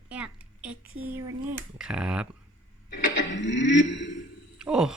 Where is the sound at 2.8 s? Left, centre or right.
Left.